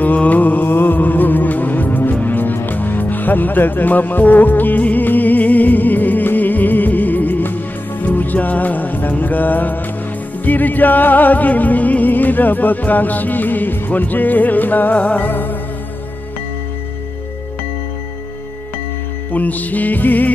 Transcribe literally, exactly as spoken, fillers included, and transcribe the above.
Handak mapoki luja nangga girjagi mirab kangsi khonjelna punshigi.